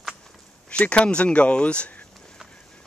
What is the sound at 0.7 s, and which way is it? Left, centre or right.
Speech, left.